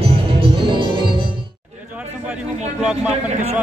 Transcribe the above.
जय जोहार संगवारी हो, मोर ब्लॉग में आप मन के स्वागत।